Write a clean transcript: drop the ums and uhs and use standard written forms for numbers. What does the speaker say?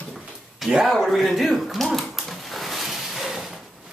Yeah, what are we gonna do? Come on.